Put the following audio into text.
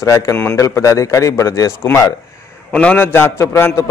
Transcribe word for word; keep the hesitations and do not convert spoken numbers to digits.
के अनुमंडल पदाधिकारी ब्रजेश कुमार। उन्होंने जांच उपरांत।